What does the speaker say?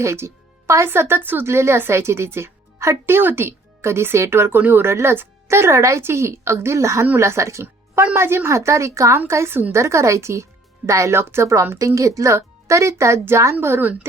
घ्यायची. पाय सतत सुजलेले असायचे तिचे. हट्टी होती. कधी सेटवर कोणी ओरडलंच तर रडायचीही अगदी लहान मुलासारखी. पण माझी म्हातारी काम काय सुंदर करायची. डायलॉगचं प्रॉम्प्टिंग घेतलं तरी त्यात जान भरून.